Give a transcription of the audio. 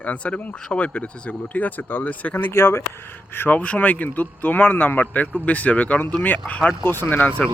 Answer এবং সবাই পেরেছে সেগুলো, ঠিক আছে? তাহলে সেখানে কী হবে, সব সময় কিন্তু তোমার নাম্বারটা একটু বেশি যাবে, কারণ তুমি হার্ড কোশ্চেনের অ্যান্সারগুলো।